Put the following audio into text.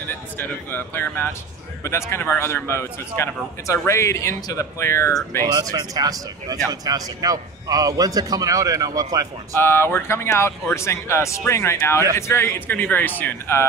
In it instead of a player match. But that's kind of our other mode, so it's kind of a raid into the player base. Oh, that's fantastic. That's fantastic. Now, when's it coming out and on what platforms? We're coming out, we're saying spring right now. Yeah. It's going to be very soon.